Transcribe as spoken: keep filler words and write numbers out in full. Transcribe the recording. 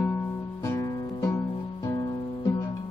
(no speech)